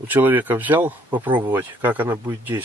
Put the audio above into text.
У человека взял попробовать, как она будет действовать.